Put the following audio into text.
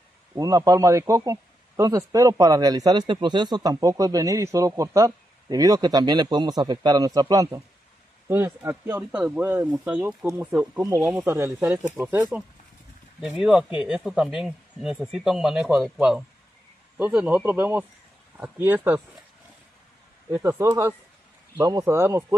una palma de coco. Entonces, pero para realizar este proceso tampoco es venir y solo cortar, debido a que también le podemos afectar a nuestra planta. Entonces aquí ahorita les voy a demostrar yo cómo vamos a realizar este proceso, debido a que esto también necesita un manejo adecuado. Entonces nosotros vemos aquí estas hojas, vamos a darnos cuenta.